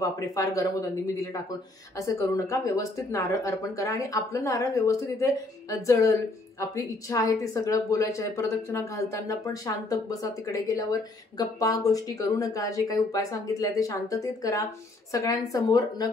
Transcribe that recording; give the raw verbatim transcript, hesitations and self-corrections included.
बापरे फार गरम होतं, मी दिले टाकून, असं करू नका. व्यवस्थित नारळ अर्पण करा आणि आपलं नारळ व्यवस्थित इथे जळल, आपली इच्छा आहे ते सगळं बोलायचं आहे. प्रदक्षिणा घालताना पण शांत बसा, तिकडे गेल्यावर गप्पा गोष्टी करू नका. जे काही उपाय सांगितले ते शांततेत करा, सगळ्यांसमोर न.